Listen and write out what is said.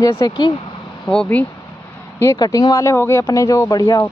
जैसे कि वो भी ये कटिंग वाले हो गए अपने जो बढ़िया।